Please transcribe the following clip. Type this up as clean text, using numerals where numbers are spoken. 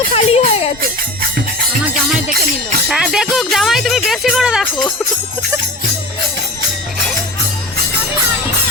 খালি হয়ে গেছে। আমার জামাই দেখে নিল। হ্যাঁ দেখুক জামাই, তুমি বেশি করে দেখো।